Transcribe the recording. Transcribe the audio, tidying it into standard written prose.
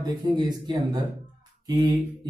देखेंगे इसके अंदर कि।